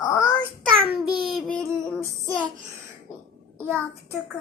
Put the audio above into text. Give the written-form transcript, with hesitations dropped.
O yüzden birbirimize yaptık.